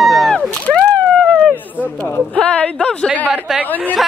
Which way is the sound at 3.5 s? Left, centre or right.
Centre.